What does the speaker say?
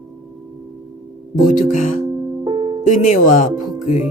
모두가 은혜와 복을